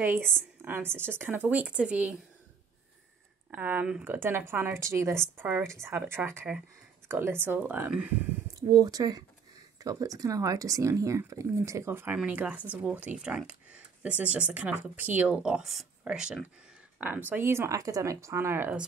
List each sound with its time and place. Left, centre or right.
0.0 s speech: right
3.5 s speech: right
4.7 s speech: right
8.6 s speech: right
9.8 s speech: right
12.3 s speech: right
17.0 s speech: right
17.4 s speech: right
17.7 s speech: right